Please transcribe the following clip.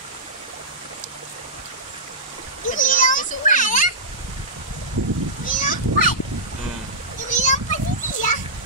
Dia boleh lompat lah. Boleh lompat. Dia boleh lompat sini lah.